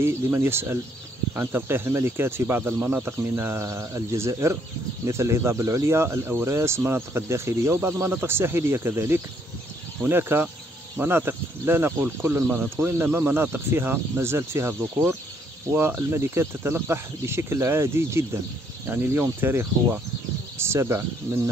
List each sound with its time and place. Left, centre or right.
0.0 s speech: right